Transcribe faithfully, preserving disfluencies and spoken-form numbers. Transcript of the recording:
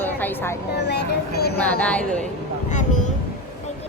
ใครสายมู มาได้เลย อันนี้